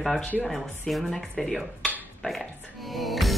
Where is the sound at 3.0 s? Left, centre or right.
Centre.